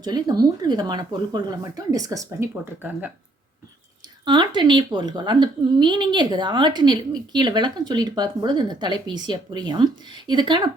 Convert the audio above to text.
சொல்லி இந்த மூன்று விதமான பொருள்கோள்களை மட்டும் டிஸ்கஸ் பண்ணி போட்டிருக்காங்க. ஆற்று நீர் பொருள்கோள், அந்த மீனிங்கே இருக்குது. ஆற்று நீர் கீழே விளக்கம் சொல்லிட்டு பார்க்கும்பொழுது இந்த தலைப்பு ஈஸியாக புரியும். இதுக்கான